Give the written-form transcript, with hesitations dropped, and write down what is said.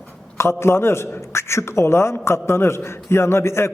Katlanır. Küçük olan katlanır. Yanına bir E.